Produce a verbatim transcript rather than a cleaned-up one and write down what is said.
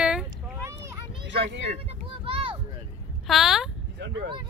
He's right here. Huh? He's under us.